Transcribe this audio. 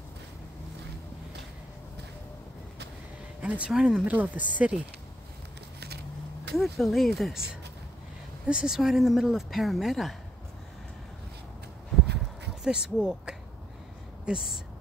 And it's right in the middle of the city. Who would believe this? This is right in the middle of Parramatta. This walk is